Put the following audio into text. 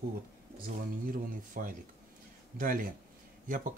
Вот заламинированный файлик. Далее я